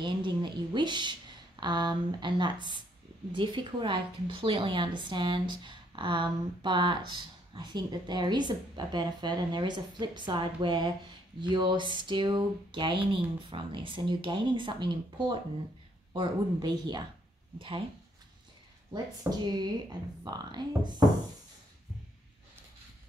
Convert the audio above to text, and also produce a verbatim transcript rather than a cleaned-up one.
Ending that you wish, um, and that's difficult. I completely understand, um, but I think that there is a, a benefit and there is a flip side where you're still gaining from this and you're gaining something important, or it wouldn't be here. Okay, let's do advice.